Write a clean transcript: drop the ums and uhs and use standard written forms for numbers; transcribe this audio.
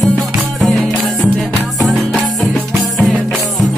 শহরে আসতে আমার লাগে মনে।